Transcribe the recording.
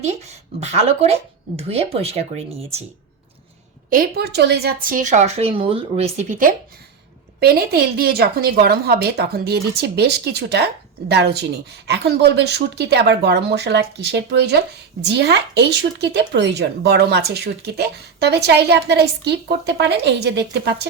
দিয়ে ভালো করে ধুয়ে পরিষ্কার করে নিয়েছি। এরপর চলে যাচ্ছি সরাসরি মূল রেসিপিতে। প্যানে তেল দিয়ে যখনই গরম হবে তখন দিয়ে দিচ্ছি বেশ কিছুটা দারুচিনি। এখন বলবেন শুটকিতে আবার গরম মশলা কিসের প্রয়োজন? জি হ্যাঁ, এই শুটকিতে প্রয়োজন, বড় মাছের শুটকিতে। তবে চাইলে আপনারা স্কিপ করতে পারেন। এই যে দেখতে পাচ্ছেন।